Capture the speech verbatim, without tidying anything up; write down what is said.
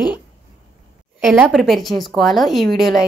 ఎలా ప్రిపేర్ చేసుకోవాలో ఈ వీడియోలో.